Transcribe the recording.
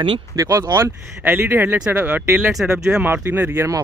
नहीं, because all LED headlight setup, tail light setup जो है मारुति ने रियर में।